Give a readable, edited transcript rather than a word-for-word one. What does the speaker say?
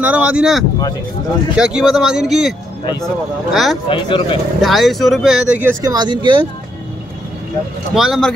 नरम मादीन है। क्या कीमत है मादीन की? है 250 रुपये। 250 रुपये है। देखिए इसके मादीन के। Mobile number.